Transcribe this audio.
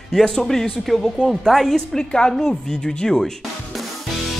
E é sobre isso que eu vou contar e explicar no vídeo de hoje.